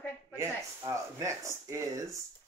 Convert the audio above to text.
Okay, what's next? Next is.